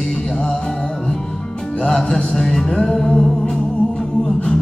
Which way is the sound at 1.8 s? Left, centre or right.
Centre.